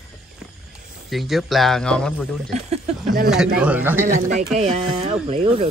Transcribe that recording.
Chiên chớp la ngon lắm cô chú anh chị. Nó lên đây cái út liễu rồi.